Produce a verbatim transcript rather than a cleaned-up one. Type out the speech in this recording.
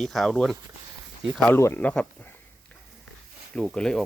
ขาวล้วน สีขาวล้วนเนาะครับ ลูกก็เลยออก